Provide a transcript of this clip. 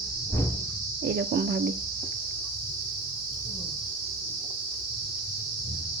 এরকমভাবে।